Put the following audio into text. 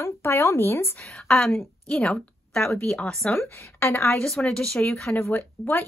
By all means, you know, that would be awesome. And I just wanted to show you kind of what